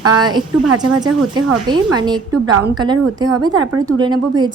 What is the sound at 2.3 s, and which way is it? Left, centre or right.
Speech, right.